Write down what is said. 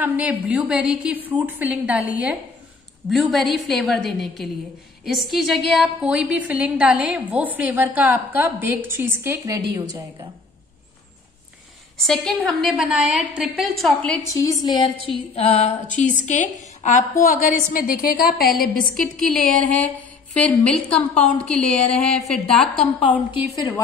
हमने ब्लूबेरी की fruit filling डाली है ब्लूबेरी फ्लेवर देने के लिए। इसकी जगह आप कोई भी फिलिंग डालें, वो फ्लेवर का आपका baked cheese cake ready हो जाएगा। सेकंड हमने बनाया है triple chocolate cheese layer cheese cake. आपको अगर इसमें दिखेगा, पहले बिस्किट की लेयर है, फिर मिल्क कंपाउंड की लेयर है, फिर डार्क कंपाउंड की, फिर।